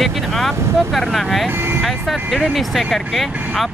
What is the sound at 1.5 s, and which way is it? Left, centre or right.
Speech, right.